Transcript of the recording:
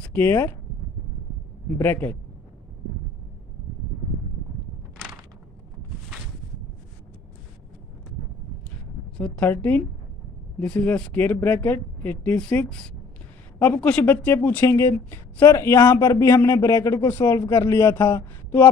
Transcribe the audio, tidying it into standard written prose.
Square bracket. So 13, this is a square bracket, 86। अब कुछ बच्चे पूछेंगे सर यहाँ पर भी हमने ब्रैकेट को सॉल्व कर लिया था, तो।